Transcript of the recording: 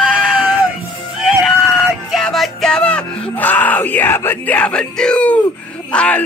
Oh, shit! Oh, dabba dabba! Oh, yabba dabba do! I